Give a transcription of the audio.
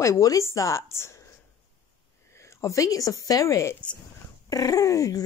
Wait, what is that? I think it's a ferret.